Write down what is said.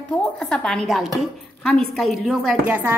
थोड़ा सा पानी डाल के हम इसका इडलियों का जैसा।